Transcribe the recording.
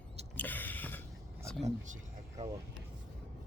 아깝지, 아까워.